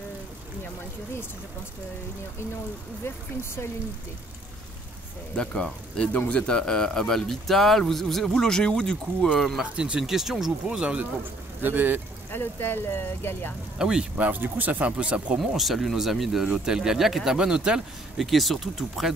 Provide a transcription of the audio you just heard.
Il y a moins de curistes, je pense qu'ils n'ont ouvert qu'une seule unité. D'accord. Et donc vous êtes à Valvital. Vous logez où du coup, Martine? C'est une question que je vous pose. Hein, vous avez... À l'hôtel Gallia. Ah oui, alors, du coup ça fait un peu sa promo. On salue nos amis de l'hôtel Gallia, qui est un bon hôtel et qui est surtout tout près.